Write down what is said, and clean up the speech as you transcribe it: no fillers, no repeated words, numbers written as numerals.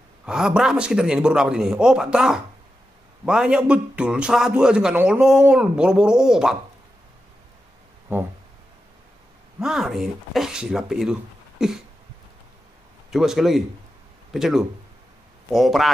Ah, berapa sekitarnya ini baru dapat ini? Oh, patah. Banyak betul. Satu aja nggak nongol-nongol, boro-boro opat. Oh. Mana ini? Silap itu. Ih. Coba sekali lagi. Pencet dulu. Operasi.